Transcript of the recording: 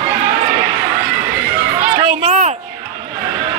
Let's go, Matt!